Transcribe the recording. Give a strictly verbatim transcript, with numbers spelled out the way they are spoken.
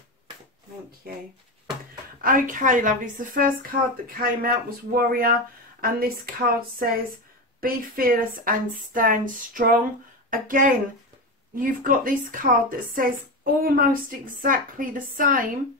Thank you. Okay, lovelies, the first card that came out was Warrior, and this card says, be fearless and stand strong. Again, you've got this card that says almost exactly the same.